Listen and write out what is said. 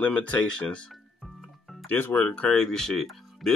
Limitations. This where the crazy shit.